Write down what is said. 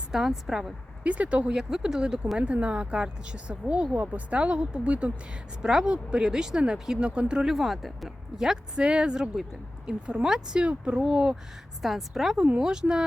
Стан справи. Після того, як ви подали документи на карти часового або сталого побиту, справу періодично необхідно контролювати. Як це зробити? Інформацію про стан справи можна